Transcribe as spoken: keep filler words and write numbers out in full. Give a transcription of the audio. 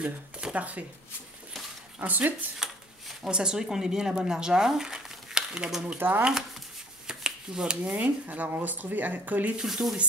Parfait. Ensuite, on va s'assurer qu'on est bien la bonne largeur et la bonne hauteur. Tout va bien. Alors, on va se trouver à coller tout le tour ici.